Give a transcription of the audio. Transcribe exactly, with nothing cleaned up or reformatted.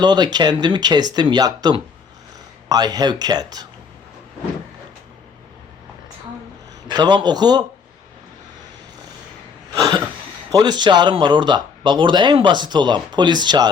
O da kendimi kestim, yaktım. I have cat. Tamam. Tamam, oku. Polis çağrım var orada. Bak orada en basit olan polis çağrı.